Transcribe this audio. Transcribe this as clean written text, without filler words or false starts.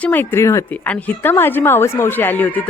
मैत्रीण होती आणि हिथं माझी मावस मावशी आली होती.